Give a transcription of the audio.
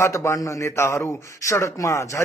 बाँड्न नेताहरू सडकमा।